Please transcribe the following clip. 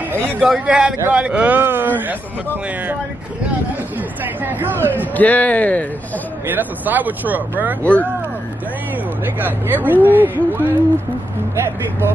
There you go. You can have the garlic. That's a McLaren. Yes. Yeah, that's a Cybertruck, bro. Word. Damn, they got everything, boy. That big boy.